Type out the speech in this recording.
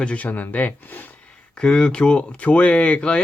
주셨는데 그 교회가.